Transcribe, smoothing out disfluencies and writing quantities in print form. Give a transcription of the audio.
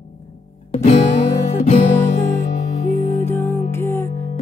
Brother, brother, you don't care.